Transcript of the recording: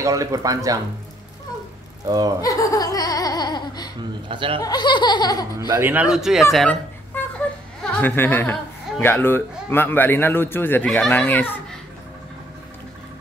Kalau libur panjang. Oh. Acel. Mbak Lina lucu ya, Cel? Nggak lu, Mbak Lina lucu jadi nggak nangis.